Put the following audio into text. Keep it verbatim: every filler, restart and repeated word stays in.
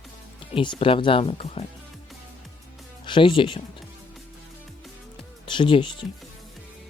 I sprawdzamy, kochani. sześćdziesiąt, trzydzieści.